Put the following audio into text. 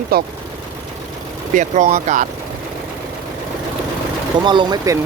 ตก เปียกกรองอากาศ ผมเอาลงไม่เป็น